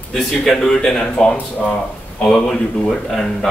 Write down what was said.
This you can do it in nForms, however you do it, and